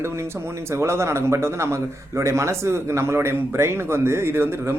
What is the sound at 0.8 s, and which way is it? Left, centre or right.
A man's voice, right.